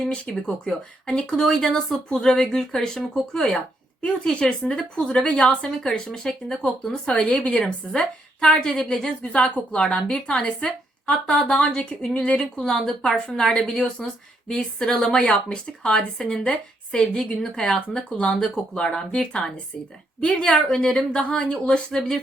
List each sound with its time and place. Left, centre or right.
0.3 s speech: centre
4.2 s a woman's voice: left
6.1 s speech: centre
7.1 s a woman's voice: left
7.6 s a woman's voice: centre
14.6 s a woman's voice: centre
16.0 s speech: centre
16.4 s a woman's voice: left
18.2 s a woman's voice: left